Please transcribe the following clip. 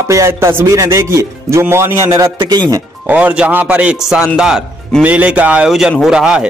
यह तस्वीरें देखिए जो मौनिया नृत्य की हैं और जहां पर एक शानदार मेले का आयोजन हो रहा है।